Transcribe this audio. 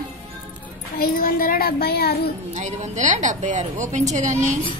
576. 576. Open చేయదాన్ని.